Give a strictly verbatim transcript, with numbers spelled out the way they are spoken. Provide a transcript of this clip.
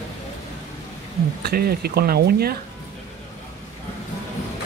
Ok, aquí con la uña.